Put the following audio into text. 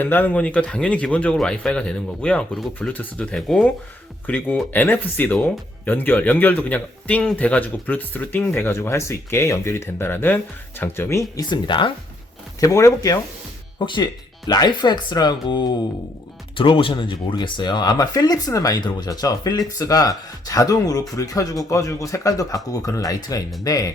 된다는 거니까 당연히 기본적으로 와이파이가 되는 거고요. 그리고 블루투스도 되고, 그리고 NFC도 연결도 그냥 띵 돼가지고 블루투스로 띵 돼가지고 할 수 있게 연결이 된다라는 장점이 있습니다. 개봉을 해볼게요. 혹시 LIFX라고 들어보셨는지 모르겠어요. 아마 필립스는 많이 들어보셨죠? 필립스가 자동으로 불을 켜주고 꺼주고 색깔도 바꾸고 그런 라이트가 있는데,